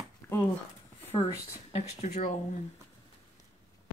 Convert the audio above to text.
Oh, first extra draw one.